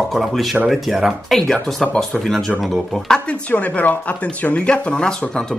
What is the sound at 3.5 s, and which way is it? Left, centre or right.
Speech, left.